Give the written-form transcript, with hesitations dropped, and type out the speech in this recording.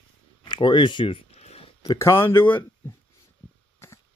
or issues. The conduit.